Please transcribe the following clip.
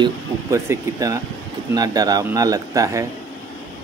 ऊपर से कितना कितना डरावना लगता है।